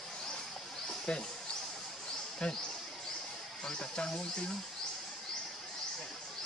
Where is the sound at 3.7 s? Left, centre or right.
Left.